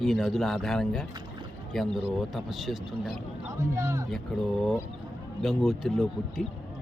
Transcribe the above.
ఈ నదుల ఆధారంగా ఎందరో తపస్సు చేస్తుంటారు. ఎక్కడో గంగోత్రిలో పుట్టి.